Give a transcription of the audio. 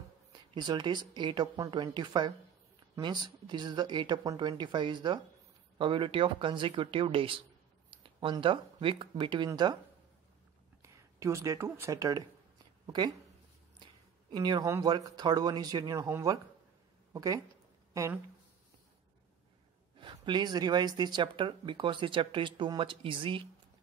Result is 8 upon 25, means this is the 8 upon 25 is the probability of consecutive days on the week between the Tuesday to Saturday. Okay, in your homework, third one is in your homework. Okay, and please revise this chapter because this chapter is too much easy.